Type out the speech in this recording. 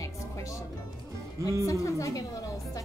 Next question. Like sometimes I get a little stuck.